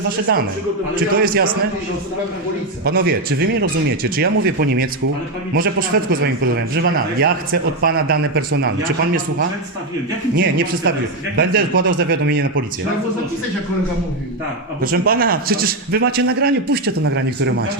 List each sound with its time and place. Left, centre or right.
0.3 s speech: right
2.8 s speech: right
10.3 s a man's voice: right
14.8 s a man's voice: right